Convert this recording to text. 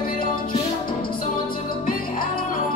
Someone took a big L on.